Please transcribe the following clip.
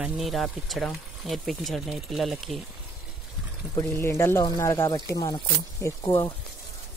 అన్నీ రాపించడం నేర్పించండి పిల్లలకి. ఇప్పుడు వీళ్ళు ఎండల్లో ఉన్నారు కాబట్టి మనకు ఎక్కువ.